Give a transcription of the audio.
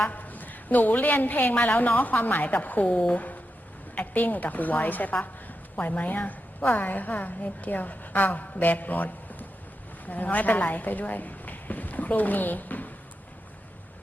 หนูเรียนเพลงมาแล้วเนาะความหมายกับครู acting กับครู voice ใช่ปะไหวไหมอะ ไหวค่ะนิดเดียว อ้าวแบตหมด ไม่เป็นไร ไปด้วย ครูมี